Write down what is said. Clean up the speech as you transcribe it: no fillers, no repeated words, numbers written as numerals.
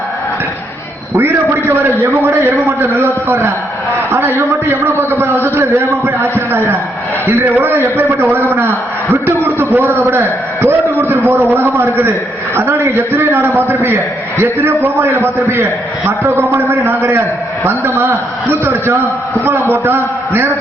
உயிரை பிடிக்க வர எவன் கூட எரும மட்டும் மெதுவா வர்றான். ஆனா இவன் மட்டும் எவ்வளவு பார்க்க போற அவசரத்துல வேகமா போய் ஆக்சிடென்ட் ஆயிரான். இன்றைய உலகம் எப்பேற்பட்ட உலகம்னா விட்டு கொடுத்து போறதை விட போட்டு கொடுத்துட்டு போற உலகமா இருக்குது. அதனால நீங்க எத்தனையோ நாடகம் பார்த்திருப்பீங்க, எத்தனையோ கோமாளிகளை பார்த்திருப்பீங்க. மற்ற கோமாளி மாதிரி நான் கிடையாது. வந்தமா கூத்தடிச்சோம், கும்பலம் போட்டோம், நேரத்தை.